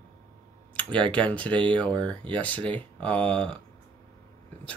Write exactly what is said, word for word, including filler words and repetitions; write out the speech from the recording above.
Yeah, again today or yesterday. Uh,